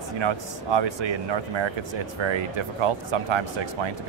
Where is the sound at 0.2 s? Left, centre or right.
Right.